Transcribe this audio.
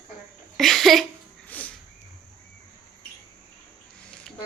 Correct.